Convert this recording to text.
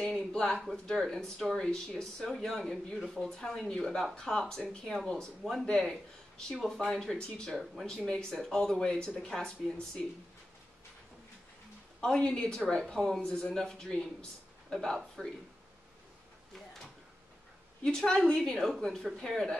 Staining black with dirt and stories, she is so young and beautiful, telling you about cops and camels. One day, she will find her teacher when she makes it all the way to the Caspian Sea. All you need to write poems is enough dreams about free. Yeah. You try leaving Oakland for paradise.